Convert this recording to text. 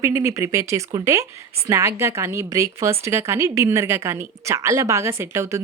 పిండిని ప్రిపేర్ చేసుకుంటే స్నాక్గా కానీ, బ్రేక్ఫాస్ట్గా కానీ, డిన్నర్గా కానీ చాలా బాగా సెట్ అవుతుంది.